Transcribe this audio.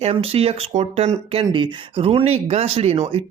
MCX cotton candy રૂની ગાંસડીનો.